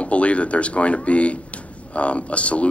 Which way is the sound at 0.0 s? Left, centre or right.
Left.